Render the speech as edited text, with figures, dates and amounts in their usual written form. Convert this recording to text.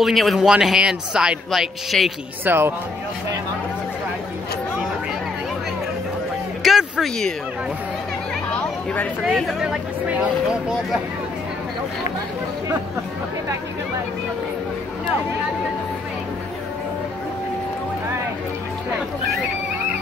Holding it with one hand side, like shaky, so. Good for you. You ready for me? Okay, back you can let. No. All right.